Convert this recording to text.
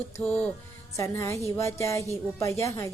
Buddho. Saṇhāhi vācāhi upavhayantā.